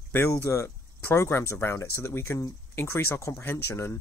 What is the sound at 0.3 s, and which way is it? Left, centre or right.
Speech, left.